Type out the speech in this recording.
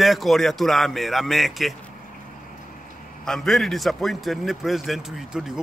Eka ũrĩa tũramera meke. I'm very disappointed nĩ president witũ.